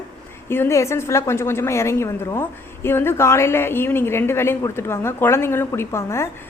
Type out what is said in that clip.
இது வந்து எசன்ஸ் ஃபுல்லாக கொஞ்சம் கொஞ்சமாக இறங்கி வந்துடும். இது வந்து காலையில் ஈவினிங் ரெண்டு வேளையும் கொடுத்துட்டு வாங்க. குழந்தைங்களும் குடிப்பாங்க.